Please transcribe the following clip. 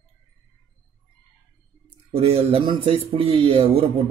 ஒரு lemon size புளியை ஊற போட்டு.